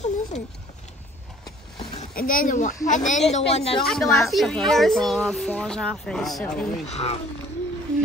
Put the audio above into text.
One isn't. And then the one that's not supposed to fall off falls off instantly.